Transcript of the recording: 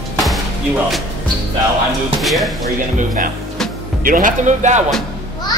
You will. So I moved here. Where are you going to move now? You don't have to move that one. Why?